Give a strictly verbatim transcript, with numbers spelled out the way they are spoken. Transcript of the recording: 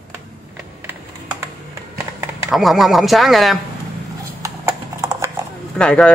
Không không không không sáng nha anh em. Cái này coi.